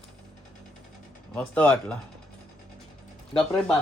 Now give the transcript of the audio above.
मस्त वाटला. गपरे.